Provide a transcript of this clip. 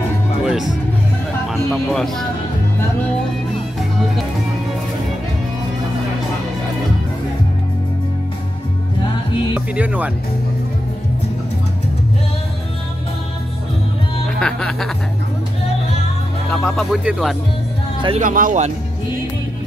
Wes, mantap bos. Video Wan. Gak apa-apa buncit Wan. Saya juga mau Wan.